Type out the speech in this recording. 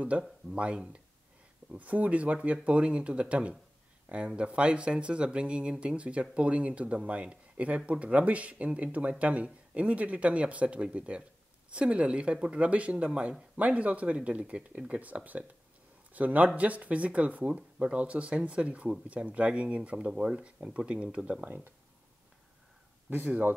The mind. Food is what we are pouring into the tummy. And the five senses are bringing in things which are pouring into the mind. If I put rubbish into my tummy, immediately tummy upset will be there. Similarly, if I put rubbish in the mind, mind is also very delicate. It gets upset. So not just physical food, but also sensory food, which I am dragging in from the world and putting into the mind. This is also